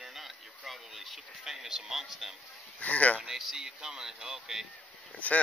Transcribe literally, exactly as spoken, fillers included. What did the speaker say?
Or not, you're probably super famous amongst them. Yeah. When they see you coming, they say, okay. It's him.